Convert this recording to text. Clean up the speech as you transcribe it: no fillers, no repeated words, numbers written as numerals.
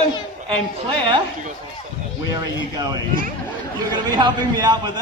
And Claire, where are you going? You're going to be helping me out with